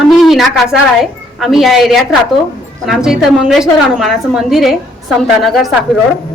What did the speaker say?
मी हिना कासार आहे. आम्ही या एरियात राहतो, पण आमच्या इथं मंगळेश्वर हनुमानाचं मंदिर आहे, समतानगर, साखरी रोड.